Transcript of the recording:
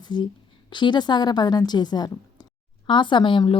క్షీరసాగర మథనం చేశారు. ఆ సమయంలో.